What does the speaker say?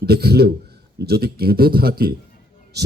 দেখলেও যদি কেঁদে থাকে।